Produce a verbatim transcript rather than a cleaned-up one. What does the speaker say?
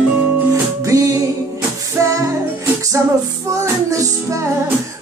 Be fair, 'cause I'm a fool in despair.